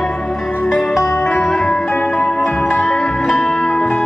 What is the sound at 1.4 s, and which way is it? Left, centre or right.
Organ, centre.